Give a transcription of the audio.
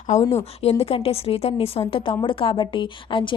అవును, ఎందుకంటే శ్రీధర్ నీ సొంత తమ్ముడు కాబట్టి అని.